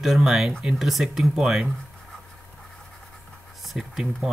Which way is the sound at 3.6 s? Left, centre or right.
Centre.